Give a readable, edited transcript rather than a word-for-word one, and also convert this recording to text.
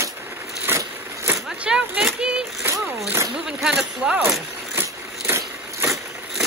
Watch out, Mickey. Oh, it's moving kind of slow.